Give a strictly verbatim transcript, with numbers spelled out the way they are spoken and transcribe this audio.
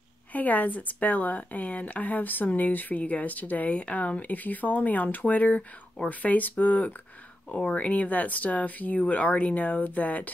Hey guys, it's Bella, and I have some news for you guys today. Um, if you follow me on Twitter or Facebook or any of that stuff, you would already know that.